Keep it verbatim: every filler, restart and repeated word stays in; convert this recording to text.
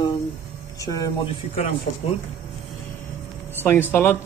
Ce modificări am făcut. S-a instalat.